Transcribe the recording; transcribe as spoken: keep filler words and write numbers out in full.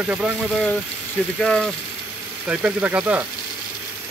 Κάποια πράγματα σχετικά τα υπέρ και τα κατά.